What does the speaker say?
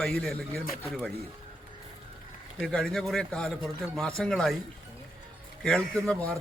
വഴിയിൽ അല്ലെങ്കിൽ മറ്റൊരു വഴിയിൽ. കഴിഞ്ഞ കുറേ കാലം, കുറച്ച് മാസങ്ങളായി കേൾക്കുന്ന വാർത്ത.